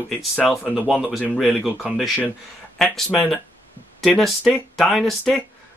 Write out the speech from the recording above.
Itself, and the one that was in really good condition. X-Men Dynasty?